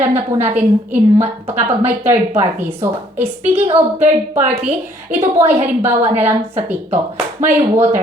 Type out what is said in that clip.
Alam na po natin kapag may third party. So, speaking of third party, ito po ay halimbawa na lang sa TikTok. May water.